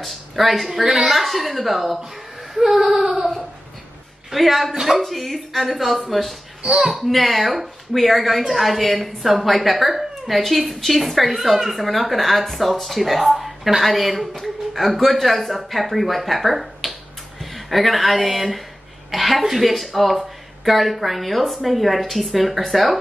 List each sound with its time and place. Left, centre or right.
0.0 s a woman's voice: centre
4.3 s a woman's voice: centre
6.6 s speech: centre
6.9 s a woman's voice: centre